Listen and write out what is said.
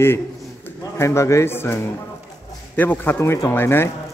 Haini bagwi chwng teibo khatungwi tonglainai.